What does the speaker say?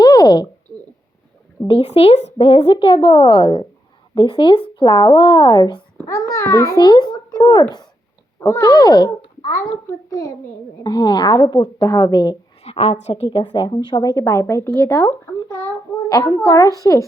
This is vegetable, this is flowers, this is fruits. Okay? হ্যাঁ, আরও পড়তে হবে। আচ্ছা ঠিক আছে, এখন সবাইকে বাই বাই দিয়ে দাও। এখন পড়া শেষ।